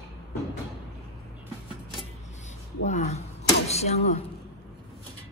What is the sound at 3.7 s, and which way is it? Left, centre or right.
Speech, left.